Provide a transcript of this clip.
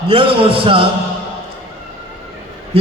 7 ವರ್ಷ.